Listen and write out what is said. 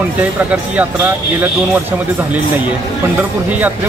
कोणत्याही प्रकारची यात्रा गेल्या 2 वर्षामध्ये झालेली नाही आहे. पंढरपूर हे यात्रे.